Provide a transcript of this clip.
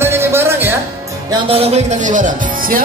Nyanyi bareng ya. Yang tahu lagu kita nyanyi bareng. Siap?